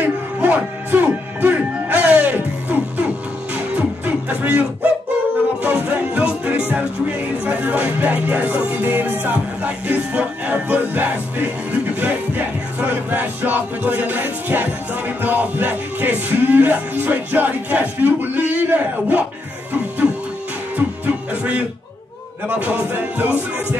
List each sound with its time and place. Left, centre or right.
0.0 s music: centre
4.3 s music: centre
20.7 s music: right